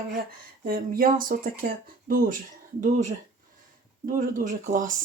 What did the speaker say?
Вже м'ясо таке дуже, дуже, дуже, дуже класно.